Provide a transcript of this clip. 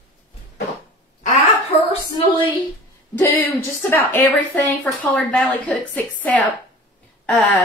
I personally do just about everything for Collard Valley Cooks except